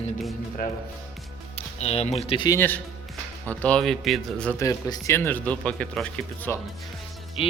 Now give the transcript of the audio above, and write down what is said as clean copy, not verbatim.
Мені другі не треба. Мультифініш. Готові під затирку стіни, жду, поки трошки підсохне. І